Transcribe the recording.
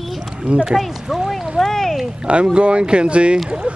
Okay. Tatay is going away. I'm going, Kenzie.